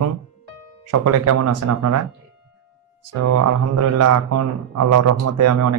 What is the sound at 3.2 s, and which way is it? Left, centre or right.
Speech, right.